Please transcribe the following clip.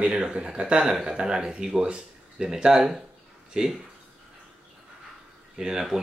Miren lo que es la katana. La katana, les digo, es de metal, ¿sí? Miren la